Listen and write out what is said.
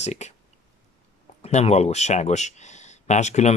Nem valóságos. Máskülönben.